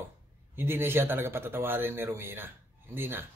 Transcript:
Hindi na siya talaga patatawarin ni Rowena. Hindi na.